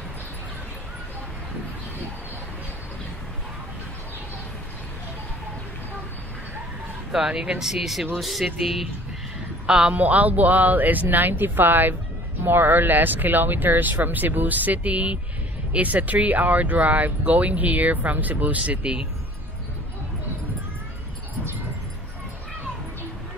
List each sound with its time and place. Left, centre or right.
7.1 s speech: centre
9.7 s a man's voice: right
9.9 s speech: right
15.8 s speech: right